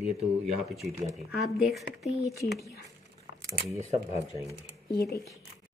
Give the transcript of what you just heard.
ये तो यहाँ पे चींटियाँ थी, आप देख सकते हैं ये चींटियाँ, अभी ये सब भाग जाएंगी। ये देखिए।